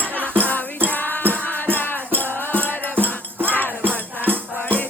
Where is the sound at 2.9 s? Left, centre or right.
Right.